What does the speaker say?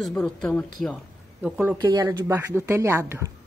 Os brotão aqui, ó. Eu coloquei ela debaixo do telhado.